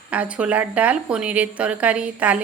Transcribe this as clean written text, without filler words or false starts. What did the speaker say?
আর ছোলার ডাল, পনিরের তরকারি, তালের।